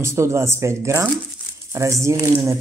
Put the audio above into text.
125 грамм, разделены на